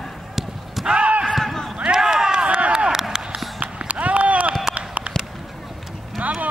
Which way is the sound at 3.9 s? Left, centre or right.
Right.